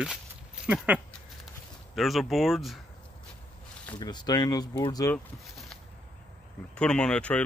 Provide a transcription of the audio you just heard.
There's our boards. We're gonna stain those boards up. I'm gonna put them on that trailer.